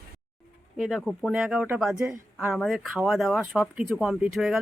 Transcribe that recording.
এই দেখো 10:45 বাজে, আর আমাদের খাওয়া দাওয়া সব কিছু কমপ্লিট হয়ে গেল।